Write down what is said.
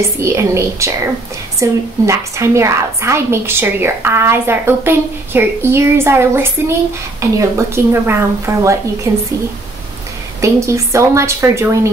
See in nature. So next time you're outside, make sure your eyes are open, your ears are listening, and you're looking around for what you can see. Thank you so much for joining.